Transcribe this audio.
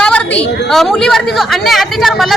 मुलीवरती जो अन्याय, अत्याचार, बलात्कार.